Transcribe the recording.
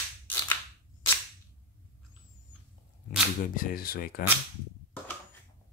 Ini juga bisa disesuaikan.